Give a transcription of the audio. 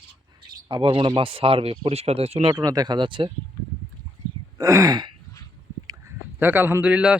আবার মনে হয় মাছ ছাড়বে, পরিষ্কার চুনা টুনা দেখা যাচ্ছে। যাক আলহামদুলিল্লাহ।